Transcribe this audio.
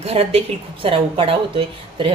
घरात देखील खूप सारा उकाडा होतोय. तर.